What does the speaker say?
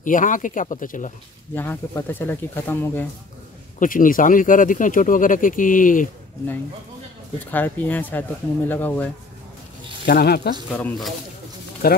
यहाँ आके क्या पता चला? यहाँ के पता चला कि ख़त्म हो गए। कुछ निशान वगैरह दिख रहे हैं चोट वगैरह के कि नहीं? कुछ खाए पिए हैं शायद तक मुंह में लगा हुआ है। क्या नाम है आपका? करमदास। करम।